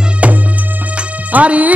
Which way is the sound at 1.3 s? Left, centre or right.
Right.